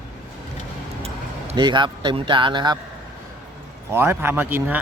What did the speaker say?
นี่ครับ เต็มจานนะครับ ขอให้พามากินฮะ